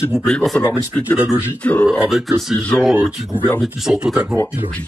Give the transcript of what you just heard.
S'il vous plaît, il va falloir m'expliquer la logique avec ces gens qui gouvernent et qui sont totalement illogiques.